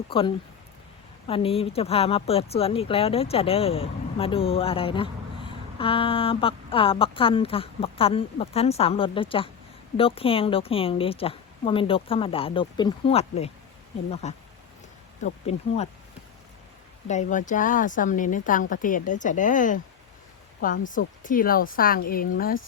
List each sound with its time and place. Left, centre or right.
0.1 s speech: centre
17.1 s a woman's voice: centre